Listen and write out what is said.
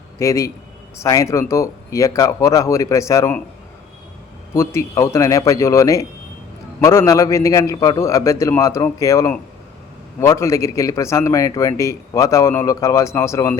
తేదీ సాయంత్రంతో ఈ యొక్క హోరాహోరీ ప్రచారం పూర్తి అవుతున్న నేపథ్యంలోనే మరో 48 గంటల పాటు అభ్యర్థులు మాత్రం కేవలం ఓటర్ల దగ్గరికి వెళ్ళి ప్రశాంతమైనటువంటి వాతావరణంలో కలవాల్సిన అవసరం ఉంది.